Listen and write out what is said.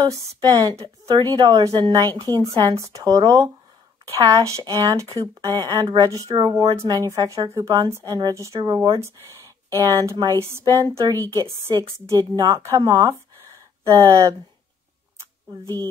Spent $30.19 total, cash and register rewards, manufacturer coupons and register rewards. And my spend 30 get 6 did not come off. The